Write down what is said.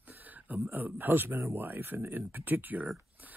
a husband and wife in particular.